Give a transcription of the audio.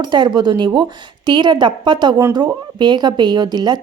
ನೋಡ್ತಾ ಇರ್ಬೋದು ನೀವು, ತೀರಾ ದಪ್ಪ ತಗೊಂಡ್ರು ಬೇಗ ಬೇಯೋದಿಲ್ಲ.